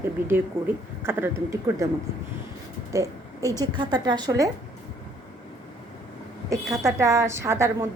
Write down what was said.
Video করি, খাতাটা তুমি ঠিক করে দাও আমাকে। তো এই যে খাতাটা, আসলে এই খাতাটা সাদার মধ্যে।